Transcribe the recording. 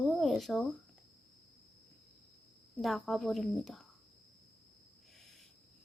해서 나가버립니다.